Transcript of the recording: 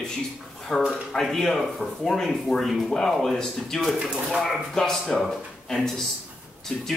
Her idea of performing for you well is to do it with a lot of gusto and to do